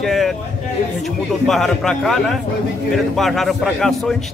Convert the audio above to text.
A gente mudou do Bajara para cá, né? Feira do Bajara fracassou, a gente